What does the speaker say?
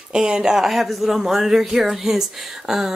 And I have his little monitor here on his